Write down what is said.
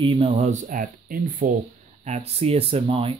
Email us at info@csmi.co.uk.